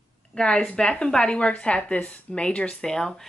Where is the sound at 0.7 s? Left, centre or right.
Left.